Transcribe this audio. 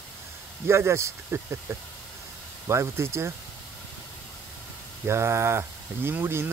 이 아저씨들 많이 붙어있죠? 야, 이물이 있는.